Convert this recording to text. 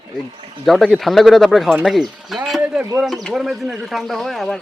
এই জাউটা কি ঠান্ডা করে তারপরে খাওয়ান নাকি? না, এটা গরমের দিনে একটু ঠান্ডা হয় আবার।